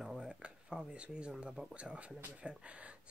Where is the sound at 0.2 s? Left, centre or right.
Centre.